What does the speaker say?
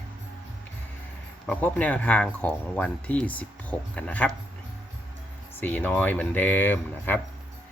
มาพบแนวทางของวันที่ 16 กันนะครับ สีน้อยเหมือนเดิมนะครับ